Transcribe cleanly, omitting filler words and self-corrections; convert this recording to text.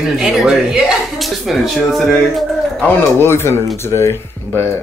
Energy away. Yeah. Just finna chill today. I don't know what we finna do today, but.